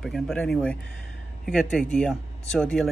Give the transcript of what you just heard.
Again. But anyway, you get the idea. So the